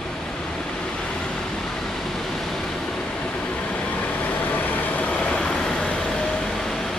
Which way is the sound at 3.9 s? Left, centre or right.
Left.